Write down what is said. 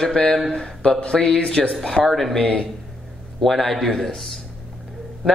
Him, but please just pardon me when I do this.